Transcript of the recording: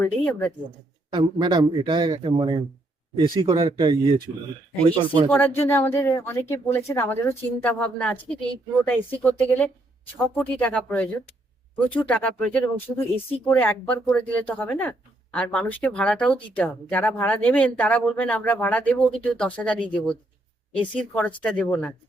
আমরা দিয়ে থাকি। ম্যাডাম, এটা মানে এসি করার একটা ইয়ে ছিল, পরিকল্পনা ছিল। এসি করার জন্য আমাদের অনেকে বলেছেন, আমাদেরও চিন্তা ভাবনা আছে, কিন্তু এই পুরোটা এসি করতে গেলে 6 কোটি টাকা প্রয়োজন, প্রচুর টাকা প্রয়োজন। এবং শুধু এসি করে একবার করে দিলে তো হবে না, আর মানুষকে ভাড়াটাও দিতে হবে। যারা ভাড়া নেবেন তারা বলবেন আমরা ভাড়া দেবো, কিন্তু 10,000ই দেবো, এসির খরচটা দেবো না।